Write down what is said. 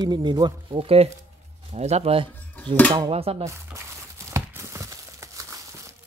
Mịn mịn luôn. Ok. Đấy, dắt vào đây, dùng xong các bác dắt đây.